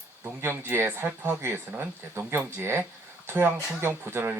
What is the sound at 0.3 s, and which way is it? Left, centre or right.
Speech, right.